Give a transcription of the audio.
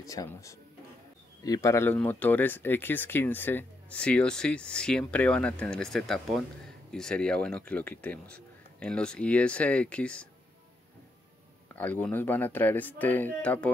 Echamos. Y para los motores X15 sí o sí siempre van a tener este tapón y sería bueno que lo quitemos. En los ISX algunos van a traer este tapón.